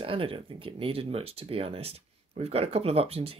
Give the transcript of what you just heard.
And I don't think it needed much, to be honest. We've got a couple of options